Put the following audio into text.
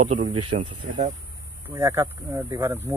কতটুকু ডিস্টেন্স আছে? এটা এক হাত ডিফারেন্স।